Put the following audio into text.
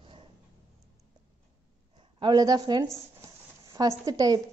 அவ்வளோதான் friends, first type.